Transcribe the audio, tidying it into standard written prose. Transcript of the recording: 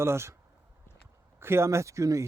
Kıyamet günü.